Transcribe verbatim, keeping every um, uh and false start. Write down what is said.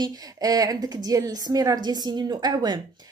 آه عندك ديال السميرار ديال سنين واعوام.